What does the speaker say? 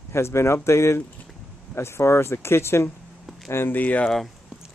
Has been updated as far as the kitchen and the